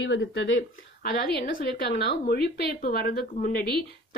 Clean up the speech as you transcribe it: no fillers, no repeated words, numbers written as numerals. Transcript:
வழிவகுத்தது. அதாவது என்ன சொல்லியிருக்காங்கன்னா, மொழிபெயர்ப்பு வர்றதுக்கு முன்னாடி